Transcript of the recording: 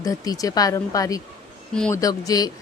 पद्धतीचे पारंपरिक मोदक जे.